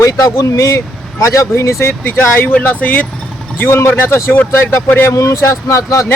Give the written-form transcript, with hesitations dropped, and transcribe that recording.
वैतागून मी माझ्या बहिणीसहित, तिच्या आईवडिलासहित जीवन मरण्याचा शेवटचा एकदा पर्याय म्हणून शासनाला.